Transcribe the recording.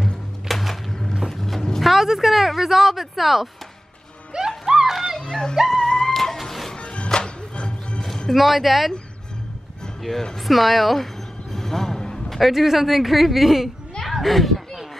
How is this going to resolve itself? Goodbye, you guys! Is Molly dead? Yeah. Smile. No. Or do something creepy. No.